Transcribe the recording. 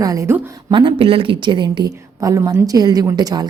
రాలేదు. మనం పిల్లలకి ఇచ్చేదేంటి, వాళ్ళు మంచి హెల్తీగా ఉంటే చాలు.